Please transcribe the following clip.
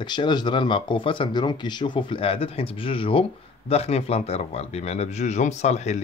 داكشي علاش درنا المعقوفات تنديرهم كيشوفوا في الاعداد، حيت بجوجهم داخلين في l'intervalle، بمعنى بجوجهم صالحين.